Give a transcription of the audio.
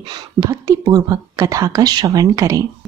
भक्तिपूर्वक कथा का श्रवण करें।